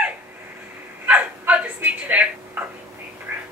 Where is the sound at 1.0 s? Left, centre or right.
Right.